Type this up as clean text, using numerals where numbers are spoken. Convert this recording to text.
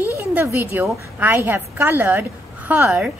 In the video, I have colored her.